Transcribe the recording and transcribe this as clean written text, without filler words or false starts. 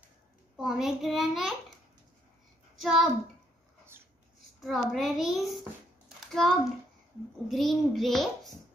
Pomegranate, chopped strawberries, chopped green grapes.